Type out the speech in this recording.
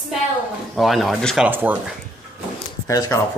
Smell. Oh, I know. I just got off work.